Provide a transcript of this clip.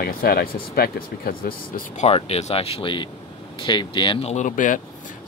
Like I said, I suspect it's because this part is actually caved in a little bit.